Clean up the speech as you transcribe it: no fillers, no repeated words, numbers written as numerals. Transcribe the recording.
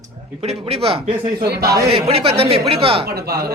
பிடிப்பா பிடிப்பா. ஏய், பிடிப்பா தம்பி, பிடிப்பா.